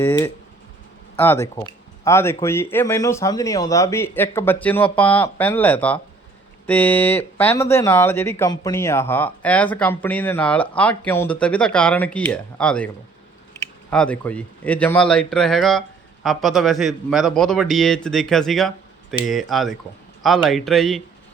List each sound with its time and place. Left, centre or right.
0.0 s speech: centre